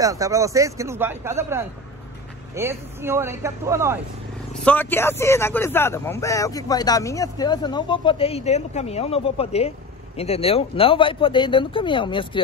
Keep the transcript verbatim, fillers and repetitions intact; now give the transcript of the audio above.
Tá pra vocês que nos guarde Casa Branca. Esse senhor aí que atua nós. Só que é assim, né, gurizada? Vamos ver o que vai dar. Minhas crianças não vou poder ir dentro do caminhão, não vou poder, entendeu? Não vai poder ir dentro do caminhão, minhas crianças.